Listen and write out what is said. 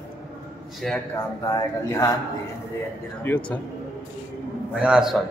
శ్రీకాంతాయ Kalyana. ఇవ్వచ్చా? Ranganatha Swamy.